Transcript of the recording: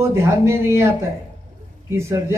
ध्यान में नहीं आता है कि सर्जरी।